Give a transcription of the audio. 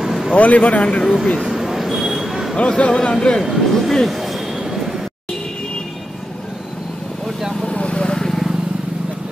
Only 100 rupees. Hello sir, 100 rupees.